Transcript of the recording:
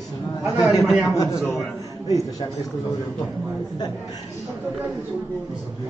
Allora rimaniamo in zona. Visto, c'è questo odore un po'.